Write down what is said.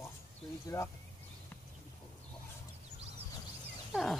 Raise it up. And pull it off.